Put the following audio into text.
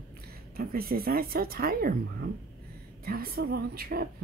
Tonka says, I'm so tired, Mom. That was a long trip.